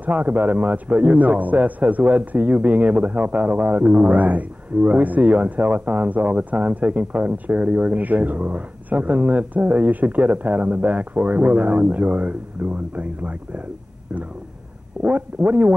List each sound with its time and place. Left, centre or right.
0.0 s a man's voice: right
15.0 s a man's voice: right